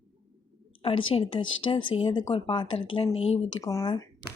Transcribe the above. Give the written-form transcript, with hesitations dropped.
வடித்து எடுத்து வச்சுட்டு செய்கிறதுக்கு ஒரு பாத்திரத்தில் நெய் ஊற்றிக்கோங்க.